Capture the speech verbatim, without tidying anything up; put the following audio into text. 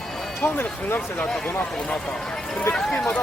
처음에는 강남스타일 나왔다, 뭐 나왔다, 뭐 나왔다. 근데 그때마다.